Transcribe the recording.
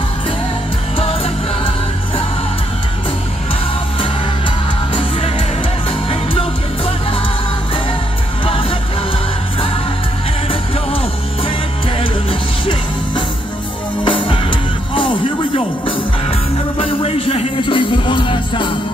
For the good time. How can I resist? Ain't looking for nothing but a good time. And it don't get better than shit. Oh, here we go. Everybody raise your hands with me for one last time.